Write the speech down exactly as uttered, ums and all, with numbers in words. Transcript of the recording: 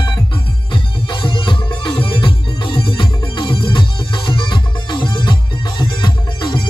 (no speech)